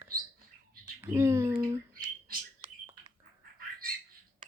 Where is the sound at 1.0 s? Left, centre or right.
Centre.